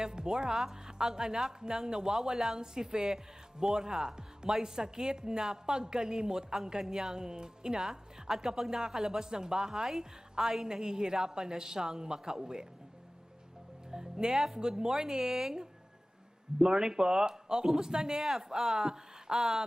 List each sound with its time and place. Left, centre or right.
0.0 s speech: right
13.9 s speech: right
14.3 s speech: centre